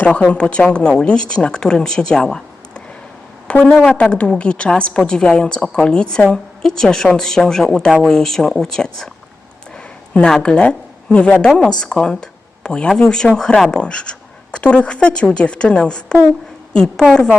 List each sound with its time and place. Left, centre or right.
0.3 s a woman's voice: centre